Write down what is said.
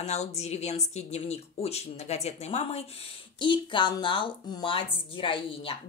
Канал «Деревенский дневник очень многодетной мамы» и канал «Мать-героиня».